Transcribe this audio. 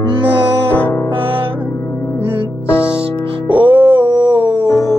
Months. Oh.